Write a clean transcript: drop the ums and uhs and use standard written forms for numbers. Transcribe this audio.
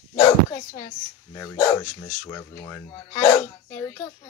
Merry Christmas. Merry Christmas to everyone. Happy Merry Christmas.